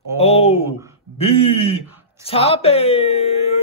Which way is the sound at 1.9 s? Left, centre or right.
Centre.